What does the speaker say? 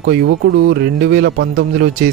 ఒక యువకుడు 2019లో.